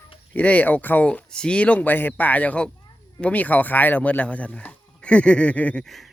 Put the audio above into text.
ที่ได้เอาเขาสีลงไปให้ป้าเจ้าเขา บ่มีข้าวขายแล้วหมดแล้วว่าซั่นว่า